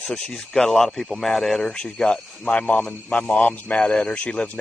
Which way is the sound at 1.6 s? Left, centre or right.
Centre.